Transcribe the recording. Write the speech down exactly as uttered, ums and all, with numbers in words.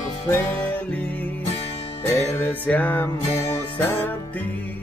Feliz te deseamos a ti.